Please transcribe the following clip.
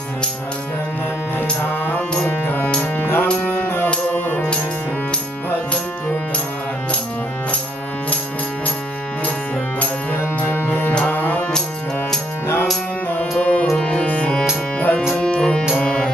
भजन में राम का नाम न हो, उस भजन को गाना। जिस भजन में राम का नाम न हो, उस भजन को गाना।